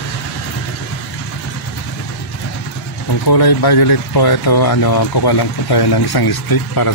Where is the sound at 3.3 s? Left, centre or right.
Left.